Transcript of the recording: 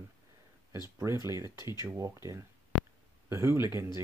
As bravely the teacher walked in. The hooligans.